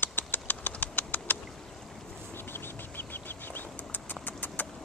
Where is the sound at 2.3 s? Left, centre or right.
Left.